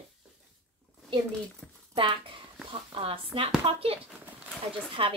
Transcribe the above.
In the back snap pocket, I just have